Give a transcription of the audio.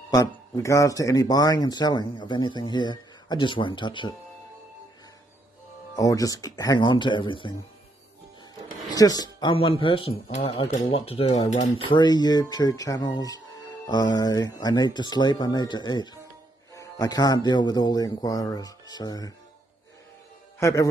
But regards to any buying and selling of anything here, I just won't touch it. I'll just hang on to everything. It's just, I'm one person. I've got a lot to do. I run 3 YouTube channels. I need to sleep. I need to eat. I can't deal with all the inquiries. So, hope everyone